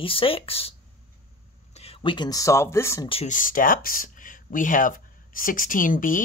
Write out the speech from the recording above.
6. We can solve this in two steps. We have 16b